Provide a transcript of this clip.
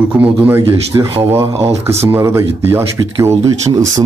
Uyku moduna geçti. Hava alt kısımlara da gitti. Yaş bitki olduğu için ısın.